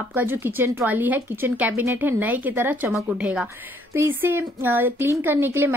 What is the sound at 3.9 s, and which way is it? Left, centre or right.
A woman's voice, right.